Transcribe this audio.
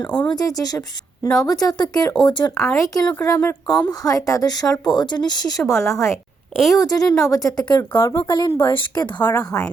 অনুযায়ী যেসব নবজাতকের ওজন 2.5 কিলোগ্রামের কম হয় তাদের স্বল্প ওজনের শিশু বলা হয়। এই ওজনের নবজাতকের গর্ভকালীন বয়সকে ধরা হয়।